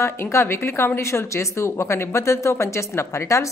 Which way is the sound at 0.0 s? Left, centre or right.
Left.